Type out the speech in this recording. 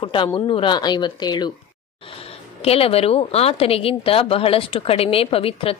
ಪುಟ 357. ಕೆಲವರು ಆತನಿಗಿಂತ ಬಹಳಷ್ಟು ಕಡಿಮೆ ಪವಿತ್ರ.